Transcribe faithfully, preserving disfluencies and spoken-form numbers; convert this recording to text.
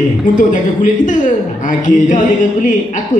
Untuk jaga kulit kita. Okey, jadi Kau jaga kulit, aku.